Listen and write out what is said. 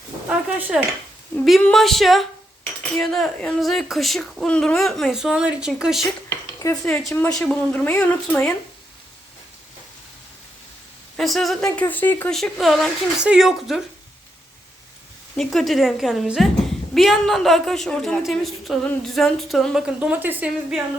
Arkadaşlar, bir maşa ya da yanınıza kaşık bulundurmayı unutmayın. Soğanlar için kaşık, köfteler için maşa bulundurmayı unutmayın. Mesela zaten köfteyi kaşıkla alan kimse yoktur. Dikkat edelim kendimize. Bir yandan da arkadaşlar ortamı temiz tutalım, düzen tutalım. Bakın domateslerimiz bir yanda.